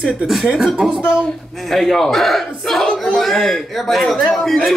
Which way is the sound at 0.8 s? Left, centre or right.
Right.